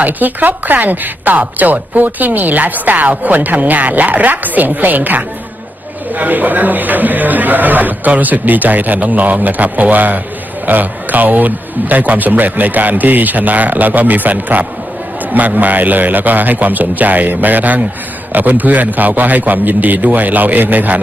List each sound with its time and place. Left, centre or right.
0.0 s speech: right